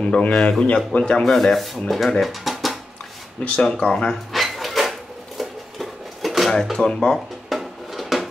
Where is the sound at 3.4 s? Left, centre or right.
Left.